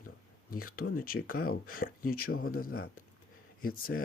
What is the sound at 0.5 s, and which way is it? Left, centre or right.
Speech, left.